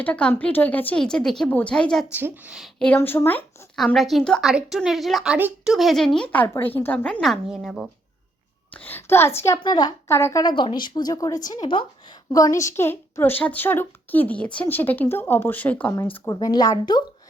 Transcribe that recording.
এটা কমপ্লিট হয়ে গেছে। এই যে দেখে বোঝাই যাচ্ছে, এরম সময় আমরা কিন্তু আরেকটু নেড়ে টেড়ে আরেকটু ভেজে নিয়ে তারপরে কিন্তু আমরা নামিয়ে নেব। তো আজকে আপনারা কারা কারা গণেশ পুজো করেছেন এবং গণেশকে প্রসাদ স্বরূপ কী দিয়েছেন সেটা কিন্তু অবশ্যই কমেন্টস করবেন। লাড্ডু।